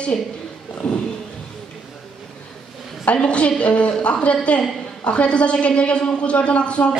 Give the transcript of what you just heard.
Аль-Муксит, акыретте ыза чеккендерге зулум кылуучулардан акысын алып.